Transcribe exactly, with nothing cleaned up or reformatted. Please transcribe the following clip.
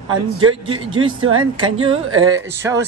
And ju- ju- just to end, can you uh, show